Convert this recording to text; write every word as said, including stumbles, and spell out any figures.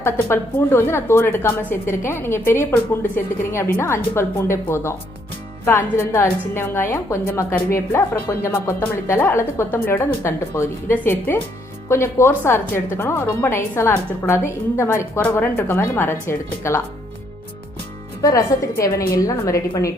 பத்து பல் பூண்டு வந்து நான் தோல் எடுக்காமல் சேர்த்துருக்கேன். நீங்கள் பெரிய பல் பூண்டு சேர்த்துக்கிறீங்க அப்படின்னா அஞ்சு பல் பூண்டே போதும். இப்போ அஞ்சுலேருந்து ஆறு சின்ன வெங்காயம், கொஞ்சமாக கருவேப்பிலை, அப்புறம் கொஞ்சமாக கொத்தமல்லி தழை அல்லது கொத்தமல்லியோட அந்த தண்டு பகுதி, இதை சேர்த்து கொஞ்சம் கோர்ஸாக அரைச்சி எடுத்துக்கணும். ரொம்ப நைஸாலாம் அரைச்சிடக்கூடாது. இந்த மாதிரி குறை குறைன்னு இருக்க மாதிரி நம்ம அரைச்சி எடுத்துக்கலாம். இப்போ ரசத்துக்கு தேவையான எல்லாம் நம்ம ரெடி பண்ணிட்டோம்.